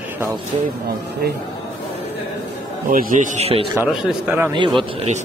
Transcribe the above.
Шалфей, малфей. Вот здесь еще есть хороший ресторан. И вот.